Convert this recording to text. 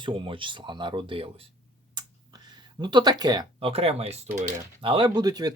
7 числа народилось. Ну, то таке, окрема історія. Але будуть.